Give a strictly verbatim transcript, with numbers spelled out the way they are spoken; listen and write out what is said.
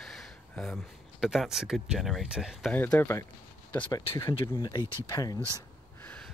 Um, but that's a good generator. They're, they're about, that's about two hundred and eighty pounds.